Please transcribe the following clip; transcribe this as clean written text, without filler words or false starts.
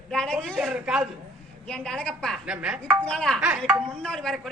காது. என் அழகப்பா, என்னம்மா? இத்தனாளா எனக்கு முன்னாடி வர.